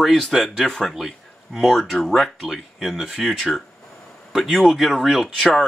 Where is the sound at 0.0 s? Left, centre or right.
Centre.